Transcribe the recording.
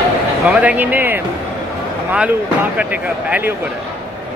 මම දැන් ඉන්නේ මාළු මාකට් එක පෑලියගොඩ.